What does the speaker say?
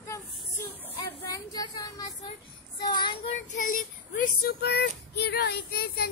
The Avengers on my sword. So I'm going to tell you which superhero it is and.